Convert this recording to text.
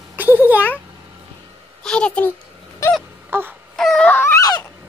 Yeah? Hi, Destiny. Oh.